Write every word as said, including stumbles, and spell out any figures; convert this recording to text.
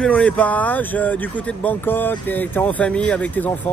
Es dans les parages, euh, du côté de Bangkok, et que tu es en famille avec tes enfants.